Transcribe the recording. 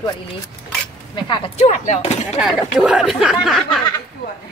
จวดอีหลี แม่ค้าก็จวดแล้ว แม่ค้าก็จวด